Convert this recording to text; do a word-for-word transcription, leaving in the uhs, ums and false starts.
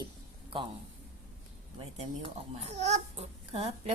กล่อง ไวตามิลออกมา ครับ